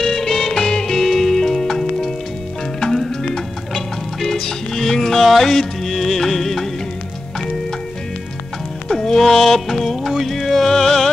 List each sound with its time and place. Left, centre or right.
0.0 s music: centre
3.3 s music: centre
8.8 s music: left